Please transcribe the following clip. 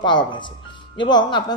পাওয়া গেছে। এবং আপনার।